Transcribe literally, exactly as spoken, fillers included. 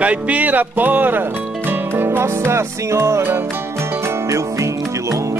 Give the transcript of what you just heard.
Caipirapora, Nossa Senhora, eu vim de longe.